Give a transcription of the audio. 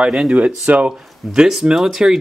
Right into it. So this military